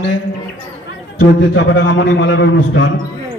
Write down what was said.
চলছে চাপাডাঙ্গা মণিমালার অনুষ্ঠান।